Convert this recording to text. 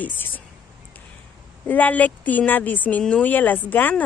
La lectina disminuye las ganas.